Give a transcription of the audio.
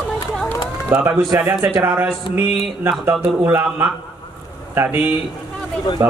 Bapak Ibu sekalian, secara resmi Nahdlatul Ulama tadi.